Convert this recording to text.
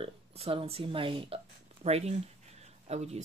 So I don't see my writing, I would use.